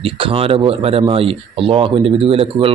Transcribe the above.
ധിക്കാരപരമായി അള്ളാഹുവിന്റെ വിധിവിലക്കുകൾ.